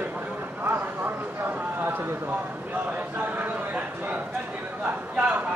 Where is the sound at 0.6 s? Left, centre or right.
Right.